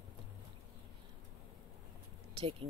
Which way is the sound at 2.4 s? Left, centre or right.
Right.